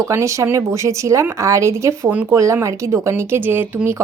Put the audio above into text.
দোকানের সামনে বসেছিলাম আর এদিকে ফোন করলাম আর কি দোকানিকে যে তুমি।